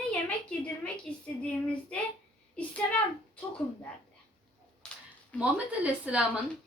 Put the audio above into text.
Yemek yedirmek istediğimizde istemem tokum derdi. Muhammed Aleyhisselam'ın.